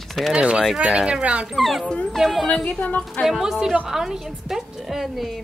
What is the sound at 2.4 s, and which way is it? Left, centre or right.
Speech, left.